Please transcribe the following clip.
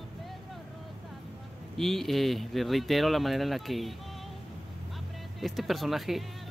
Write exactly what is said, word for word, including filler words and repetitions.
Y eh, le reitero la manera en la que este personaje.